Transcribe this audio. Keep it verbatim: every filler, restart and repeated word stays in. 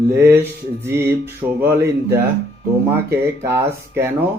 Lace জীব shogaol ইনতা, তোমাকে কাজ কেন?